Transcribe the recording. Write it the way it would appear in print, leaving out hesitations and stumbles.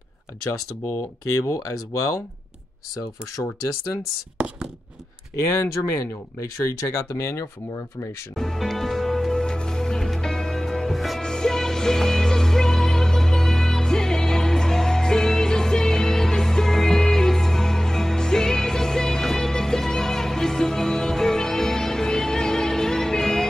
Adjustable cable as well, so for short distance. And your manual. Make sure you check out the manual for more information. Shout Jesus from the mountains, Jesus in the streets, Jesus in the darkness over every enemy.